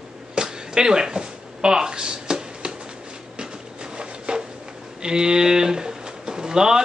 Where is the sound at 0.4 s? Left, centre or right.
Right.